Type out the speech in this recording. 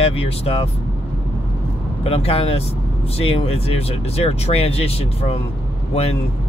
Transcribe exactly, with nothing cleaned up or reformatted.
Heavier stuff. But I'm kind of seeing, is there's a, is there a transition from when